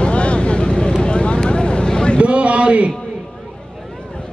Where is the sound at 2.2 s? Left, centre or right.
Right.